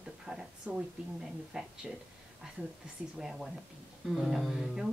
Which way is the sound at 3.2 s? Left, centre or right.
Centre.